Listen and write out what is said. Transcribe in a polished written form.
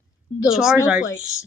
Little Charizard. snowflakes.